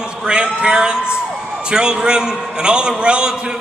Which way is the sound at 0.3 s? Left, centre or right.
Centre.